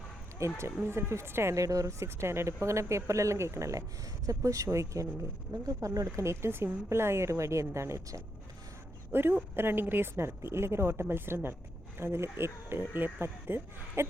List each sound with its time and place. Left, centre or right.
0.4 s a woman's voice: right
1.5 s speech: right
4.3 s speech: right
5.6 s speech: right
9.1 s a woman's voice: right